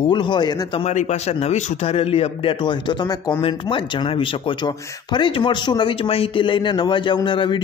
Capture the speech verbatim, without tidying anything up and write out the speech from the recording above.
ભૂલ હોય અને તમારી પાસે નવી સુધારેલી અપડેટ હોય તો તમે કોમેન્ટમાં જણાવી શકો છો. ફરી જ મળશું નવી જ માહિતી લઈને નવા જ આવનારા વિડીયો.